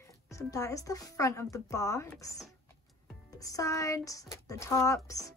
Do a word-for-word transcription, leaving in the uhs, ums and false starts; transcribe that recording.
So that is the front of the box, the sides, the tops.